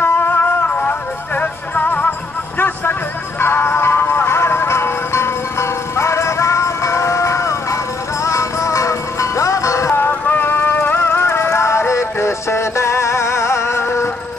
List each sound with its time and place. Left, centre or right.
0.0 s music: left
9.9 s music: left